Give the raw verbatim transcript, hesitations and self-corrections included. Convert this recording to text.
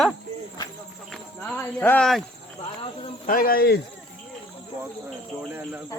Hi hi guys.